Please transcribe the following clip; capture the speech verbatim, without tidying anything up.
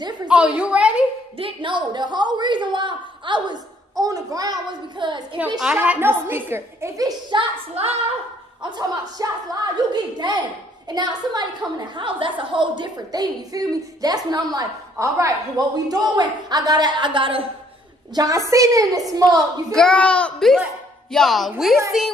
Difference. Oh, you ready? Did no. The whole reason why I was on the ground was because if it shot, Kim, I had no, the speaker. Listen, if it shots live, I'm talking about shots live, you get down. And now somebody come in the house, that's a whole different thing. You feel me? That's when I'm like, all right, what we doing? I gotta, I gotta John Cena in this mug. You feel me? Girl, be, But, y'all, we seen.